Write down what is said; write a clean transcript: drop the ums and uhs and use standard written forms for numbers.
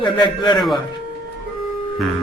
Emekleri var.